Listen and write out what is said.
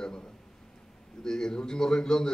En el último renglón.